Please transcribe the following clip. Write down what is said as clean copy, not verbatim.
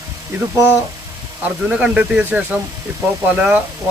ഇതിപ്പോൾ അർജുനെ കണ്ടെത്തിയ ശേഷം ഇപ്പോൾ പല